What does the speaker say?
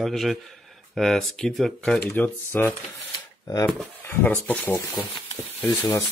Также скидка идет за распаковку. Здесь у нас